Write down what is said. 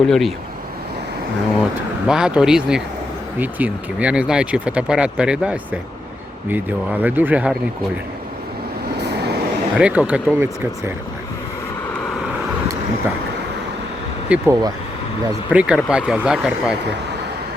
Кольорів. От. Багато різних відтінків. Я не знаю, чи фотоапарат передасть це відео, але дуже гарний колір. Греко-католицька церква. Отак. Типова для Прикарпаття, Закарпаття.